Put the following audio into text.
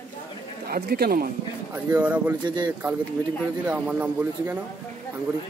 আজকে কেন মারল? আজকে ওরা বলেছে যে কালকে মিটিং করেছিল, আমার নাম বলেছি কেন? আমি বলি।